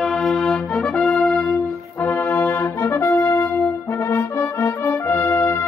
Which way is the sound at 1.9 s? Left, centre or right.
Left.